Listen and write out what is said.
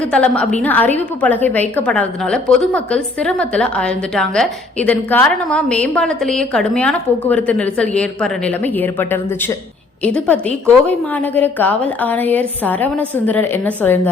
தளம் அப்படின்னு அறிவிப்பு பலகை வைக்கப்படாததுனால பொதுமக்கள் சிரமத்துல ஆழ்ந்துட்டாங்க. இதன் காரணமா மேம்பாலத்திலேயே கடுமையான போக்குவரத்து நெரிசல் ஏற்படுற நிலைமை ஏற்பட்டிருந்துச்சு. இது பத்தி கோவை மாநகர காவல் ஆணையர் சரவண சுந்தரர் என்ன சொல்லியிருந்தார்?